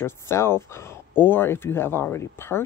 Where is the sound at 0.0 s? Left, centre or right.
Centre.